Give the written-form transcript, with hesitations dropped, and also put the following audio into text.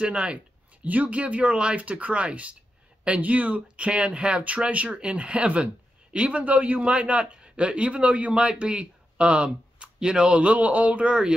Night, you give your life to Christ and you can have treasure in heaven. Even though you might not, even though you might be, a little older,